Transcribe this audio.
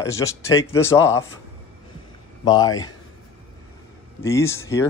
Is just take this off by these here.